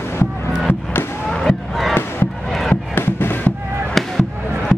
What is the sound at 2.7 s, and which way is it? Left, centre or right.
Crowd, left.